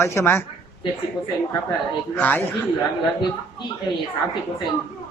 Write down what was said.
ใช่ไหม 70%ครับแต่ไอ้ที่ หาย ที่เหลือที่30%